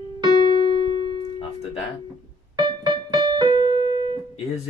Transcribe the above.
After that, is.